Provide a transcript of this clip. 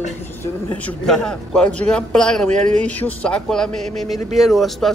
Se você não me ajudar. Quase joguei uma praga na mulher, ele encheu o saco, ela me liberou a situação.